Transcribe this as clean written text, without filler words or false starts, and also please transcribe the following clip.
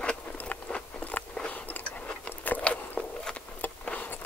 (no speech)